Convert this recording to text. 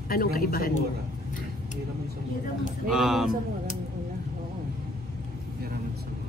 Anong kaibahan mo? May Ramon Zamora. May Ramon Zamora ang una. Oo. May Ramon Zamora.